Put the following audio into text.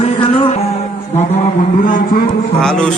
দাদা বন্ধুরা আছো। ভালো।